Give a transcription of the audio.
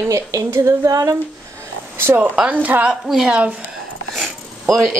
It into the bottom. So on top we have what